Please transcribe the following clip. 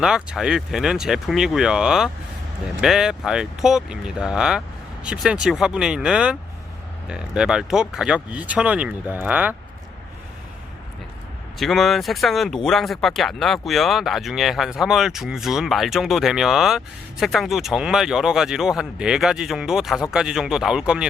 워낙 잘 되는 제품이고요. 네, 매발톱입니다. 10cm 화분에 있는 매발톱 가격 2,000원입니다. 지금은 색상은 노란색밖에 안 나왔고요. 나중에 한 3월 중순 말 정도 되면 색상도 정말 여러가지로 한 4가지 정도, 5가지 정도 나올 겁니다.